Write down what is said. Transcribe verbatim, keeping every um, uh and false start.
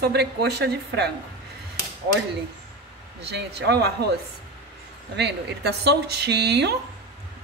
Sobrecoxa de frango. Olha, gente, olha o arroz. Tá vendo? Ele tá soltinho.